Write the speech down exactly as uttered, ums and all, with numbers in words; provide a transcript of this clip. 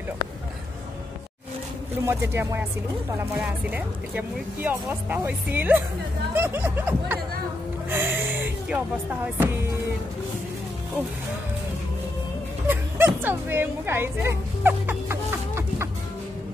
ৰুমত যেতিয়া মই আছিলোঁ, তলা মৰা আছিলে, তেতিয়া মোৰ কি অৱস্থা হৈছিল, কি অৱস্থা হৈছিল। উফ। চবেই মোক হাঁহিছে।